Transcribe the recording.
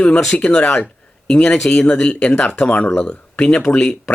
വിമർശിക്കുന്ന ഒരാൾ ഇങ്ങനെ ചെയ്യുന്നതിൽ എന്തർത്ഥമാണുള്ളത്? പിന്നെ പുള്ളി.